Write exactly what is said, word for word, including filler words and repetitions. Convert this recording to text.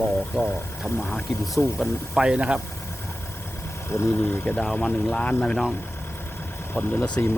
ก็ทำมาหากินสู้กันไปนะครับ วันนี้นี่แกดาวมาหนึ่งล้านนะพี่น้อง ผ่อนเดือนละสี่